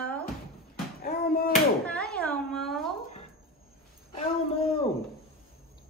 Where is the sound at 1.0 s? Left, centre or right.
Left.